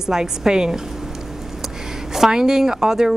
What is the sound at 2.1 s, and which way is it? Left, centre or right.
A woman's voice, centre.